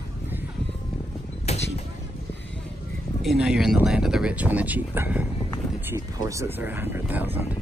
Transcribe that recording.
Cheap. You know you're in the land of the rich when the cheap horses are 100,000.